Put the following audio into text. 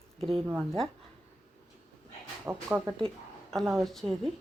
Green వంగ ఒక్కొక్కటి అలా వచ్చేది.